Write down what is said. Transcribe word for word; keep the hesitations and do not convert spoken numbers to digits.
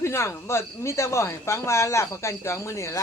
พี่น้องบ่มีแต่บอกให้ฟังว่าลาบผักกันจองมื้อนี้ลา